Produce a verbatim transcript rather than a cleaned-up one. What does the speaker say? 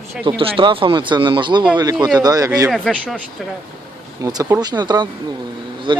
Тобто штрафами це неможливо вилікувати, да, як є. За що штраф? Ну, це порушення тран... ну,